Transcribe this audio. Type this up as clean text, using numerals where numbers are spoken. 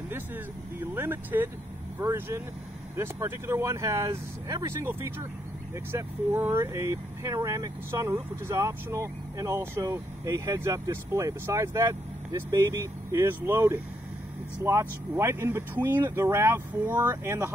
And this is the limited version. This particular one has every single feature except for a panoramic sunroof, which is optional, and also a heads-up display. Besides that, this baby is loaded. It slots right in between the RAV4 and the